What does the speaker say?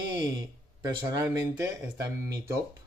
Personalmente está en mi top.